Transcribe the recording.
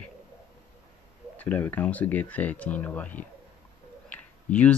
So that we can also get 13 over here. Use